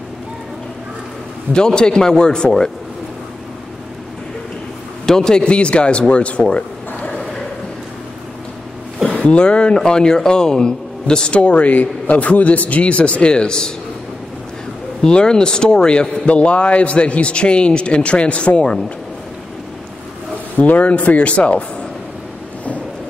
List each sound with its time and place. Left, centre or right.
1.5 s a man's voice: centre
5.0 s a man's voice: centre
9.1 s a sound: left
9.4 s a man's voice: centre
15.0 s a man's voice: centre
20.5 s a man's voice: left